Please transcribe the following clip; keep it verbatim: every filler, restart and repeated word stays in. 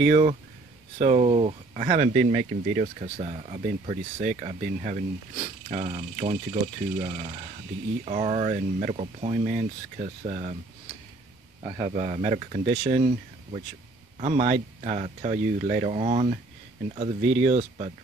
Video. So I haven't been making videos 'cause uh, I've been pretty sick. I've been having um, going to go to uh, the E R and medical appointments 'cause um, I have a medical condition, which I might uh, tell you later on in other videos, but